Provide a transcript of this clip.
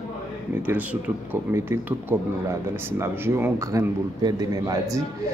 Mete l sou tout kòb, mete tout kòb nou ladan l si n ap jwe yon grenn boul pè demen madi.